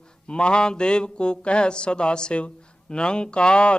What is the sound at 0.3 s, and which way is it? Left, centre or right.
Speech, left.